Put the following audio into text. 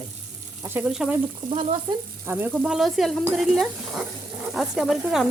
আশা করি সবাই খুব ভালো আছেন, আমিও খুব ভালো আছি আলহামদুলিল্লাহ। আজকে আবার একটু রান্না।